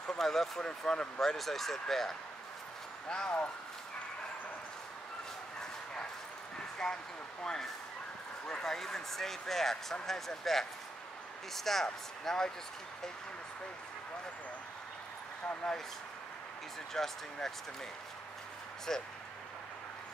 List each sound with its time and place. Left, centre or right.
0.2 s speech: centre
3.1 s speech: centre
6.8 s speech: centre
16.9 s speech: centre
18.9 s speech: centre